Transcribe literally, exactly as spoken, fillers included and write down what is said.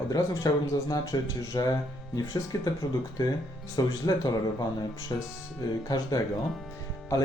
Od razu chciałbym zaznaczyć, że nie wszystkie te produkty są źle tolerowane przez każdego, ale